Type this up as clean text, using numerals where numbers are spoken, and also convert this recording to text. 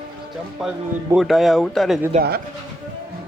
ચંપલ બૂટ આયા ઉતારી દીધા.